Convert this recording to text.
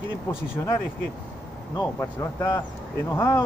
Quieren posicionar es que no, Barcelona está enojado.